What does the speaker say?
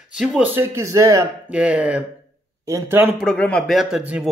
Se você quiser entrar no programa Beta Desenvolvedor,